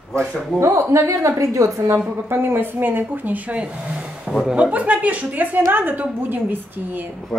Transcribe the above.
Вася Блог. Ну, наверное, придется нам помимо семейной кухни еще и... Ну, пусть напишут, если надо, то будем вести.